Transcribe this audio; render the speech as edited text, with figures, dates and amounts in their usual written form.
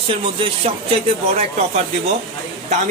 এর মধ্যে সবচাইতে বড় একটা অফার দিব। দামি।